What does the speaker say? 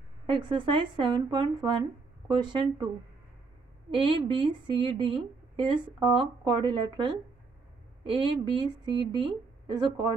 Exercise 7.1, question 2. ABCD is a quadrilateral. ABCD is a quadrilateral.